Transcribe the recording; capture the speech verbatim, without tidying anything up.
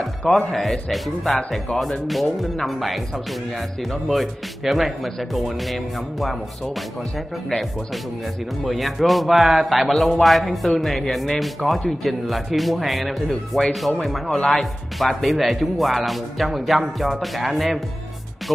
Có thể sẽ chúng ta sẽ có đến bốn đến năm bản Samsung Galaxy Note mười. Thì hôm nay mình sẽ cùng anh em ngắm qua một số bản concept rất đẹp của Samsung Galaxy Note mười nha. Rồi, và tại Bạch Long Mobile tháng tư này thì anh em có chương trình là khi mua hàng anh em sẽ được quay số may mắn online và tỷ lệ trúng quà là một trăm phần trăm cho tất cả anh em.